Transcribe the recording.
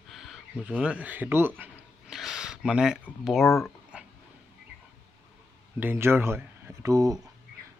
সেইটো মানে বৰ ডেঞ্জাৰ হয় এইটো।